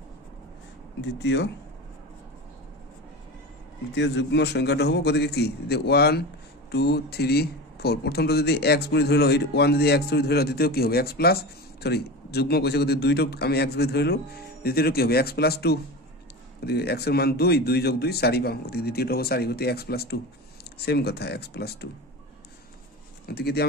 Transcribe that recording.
দ্বিতীয় যুগ্ম সংখ্যাটো হ'ব। গতিকে কি যে 1 2 3 4, প্ৰথমটো যদি এক্স বুলি ধৰি লওঁ, এই 1 যদি এক্স বুলি ধৰি লওঁ, দ্বিতীয় কি হ'ব? এক্স প্লাছ, চৰি, যুগ্ম কৈছে, গতিকে দুইটোক আমি এক্স বুলি ধৰিলোঁ, দ্বিতীয়টো কি হ'ব? X plus 2। গতিকে এক্সৰ মান 2, 2 যোগ 2 4 পাম, গতিকে দ্বিতীয়টো হ'ব 4, গতিকে x plus 2, same কথা, এক্স প্লাছ 2। গতিকে এতিয়া।